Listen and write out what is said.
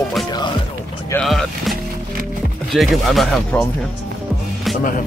Oh my God, oh my God. Jacob, I might have a problem here. I might have